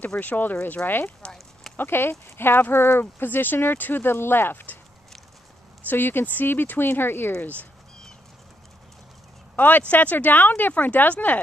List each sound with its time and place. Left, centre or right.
0.0 s speech: left
5.9 s speech: left
9.6 s speech: left